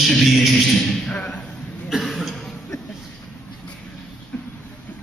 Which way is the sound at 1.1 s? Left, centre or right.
Left.